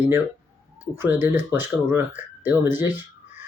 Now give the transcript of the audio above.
Yine Ukrayna Devlet Başkanı olarak devam edecek.